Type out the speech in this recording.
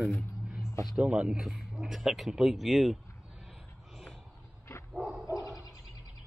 And I'm still not in complete view.